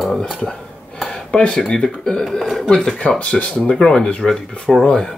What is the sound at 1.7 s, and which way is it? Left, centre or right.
Speech, centre.